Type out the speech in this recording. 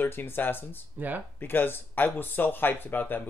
13 Assassins. Yeah. Because I was so hyped about that movie.